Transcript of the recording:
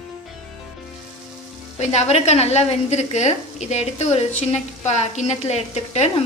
இப்போ இந்த அவரைக்காய் நல்லா வெந்திருக்கு. இதை எடுத்து ஒரு சின்ன கிண்ணத்தில் எடுத்துக்கிட்டு நம்ம